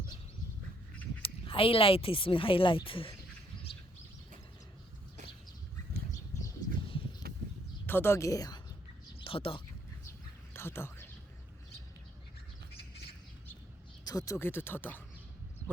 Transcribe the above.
하이라이트 있으면 하이라이트. 더덕이에요. 더덕. 더덕. 저쪽에도 더덕.